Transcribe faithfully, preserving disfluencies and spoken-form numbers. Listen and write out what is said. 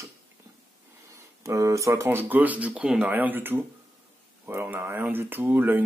Euh, sur la tranche gauche, du coup, on n'a rien du tout. Voilà, on n'a rien du tout. Là, une